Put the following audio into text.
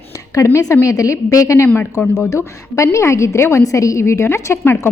ಕಡಿಮೆ ಸಮಯದಲ್ಲಿ ಬೇಗನೆ ಮಾಡ್ಕೊಳ್ಬೋದು. ಬನ್ನಿ, ಆಗಿದ್ದರೆ ಒಂದ್ಸರಿ ಈ ವಿಡಿಯೋನ ಚೆಕ್ ಮಾಡ್ಕೊಂಡು.